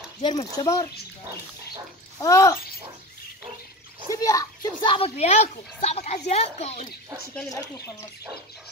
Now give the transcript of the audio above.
German Shepherd. سيب صاحبك بياكل، صاحبك عايز ياكل. كل الأكل وخلصت.